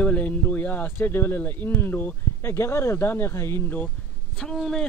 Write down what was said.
ལ་ཡིན་འགྲོ་ཡ་སི་ཊེཊ་ལེ་ཝེལ་ལ་ཡིན་འགྲོ་ཡ་རྒྱ་གར་ལ་ད་ནས་ཁ་ཡིན་འགྲོ། ཚང་མའི་